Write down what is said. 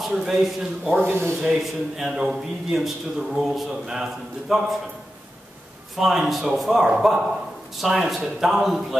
Observation, organization, and obedience to the rules of math and deduction. Fine so far, but science had downplayed.